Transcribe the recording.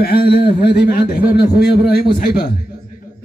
7000 هذه من عند حبابنا خويا إبراهيم وصحيبه.